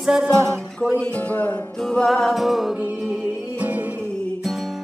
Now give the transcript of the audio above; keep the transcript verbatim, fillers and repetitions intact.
सजा कोई बदुआ होगी।